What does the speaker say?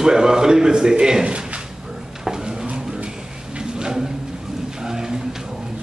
12. I believe it's the end. Verse 12, verse 11, from the time the Holy